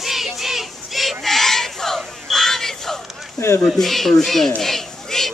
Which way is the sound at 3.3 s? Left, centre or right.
Left.